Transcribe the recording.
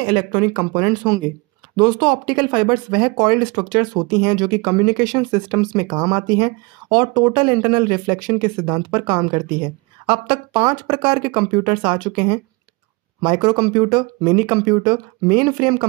Electronic components होंगे। दोस्तों, optical fibres वह कॉइल्ड स्ट्रक्चर्स होती हैं जो कि कम्युनिकेशन सिस्टम्स में काम आती हैं और total internal reflection के सिद्धांत पर काम करती है। अब तक 5 प्रकार के कंप्यूटर्स आ चुके हैं: micro computer, mini computer, main frame।